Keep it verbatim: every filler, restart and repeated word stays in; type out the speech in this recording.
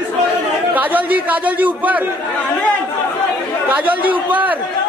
काजोल जी, काजोल जी ऊपर, काजोल जी ऊपर।